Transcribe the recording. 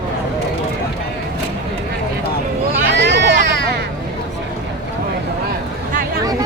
ได้ยัง